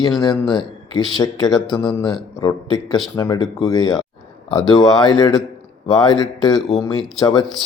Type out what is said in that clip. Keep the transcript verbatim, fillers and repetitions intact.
നിന്ന് കീശയ്ക്കകത്ത് നിന്ന് റൊട്ടിക്കഷ്ണമെടുക്കുകയാ. അത് വായിലെടു വായിലിട്ട് ഉമി ചവച്ച്.